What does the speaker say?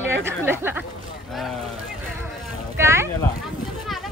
आहेत आपल्याला. काय?